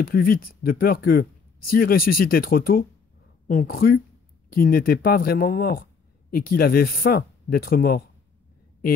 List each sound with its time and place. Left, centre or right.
0.0 s speech: left